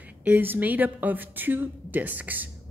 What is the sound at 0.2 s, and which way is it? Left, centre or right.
Speech, right.